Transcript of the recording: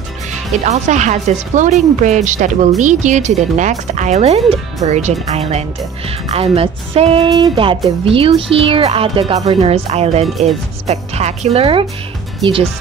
It also has this floating bridge that will lead you to the next island, Virgin Island. I must say that the view here at the Governor's Island is spectacular. You just